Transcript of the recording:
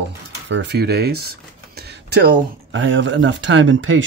For a few days till I have enough time and patience.